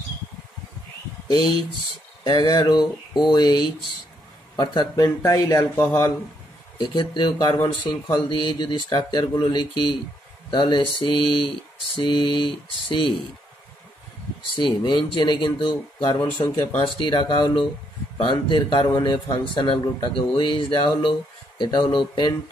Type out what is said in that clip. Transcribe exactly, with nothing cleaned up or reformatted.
H এগারো ও H অর্থাৎ পেন্টাইল alcohol. এক্ষেত্রেও কার্বন শৃঙ্খল দিয়ে যদি স্ট্রাকচারগুলো লিখি তাহলে C C C C, main চেনে কিন্তু কার্বন সংখ্যা পাঁচটি রাখা হলো, প্রান্তের কার্বনে ফাংশনাল গ্রুপটাকে ওএইচ দেওয়া হলো, এটা হলো পেন্টা।